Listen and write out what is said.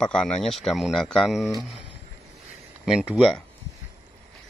Pakanannya sudah menggunakan min 2.